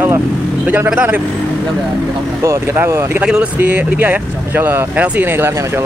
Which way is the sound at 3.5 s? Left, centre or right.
Right.